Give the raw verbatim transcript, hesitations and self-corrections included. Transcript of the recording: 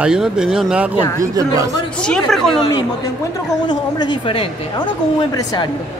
Yo no he tenido nada con Ya, Tilche Paz. Siempre con lo mismo, te encuentro con unos hombres diferentes, ahora con un empresario.